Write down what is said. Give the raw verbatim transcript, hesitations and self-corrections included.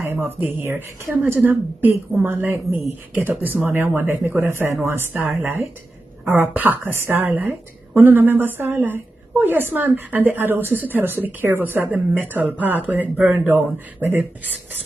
Time of the year. Can you imagine a big woman like me get up this morning and wonder if me could have found one starlight or a pack of starlight? Oh, no, no, remember starlight? Oh, yes, man. And the adults used to tell us to be careful so that the metal part, when it burned down, when the